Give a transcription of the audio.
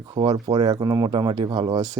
হওয়ার পরে এখনও মোটামুটি ভালো আছে।